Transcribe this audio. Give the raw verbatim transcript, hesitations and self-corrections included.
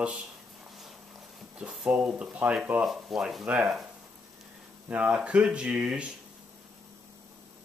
To fold the pipe up like that. Now I could use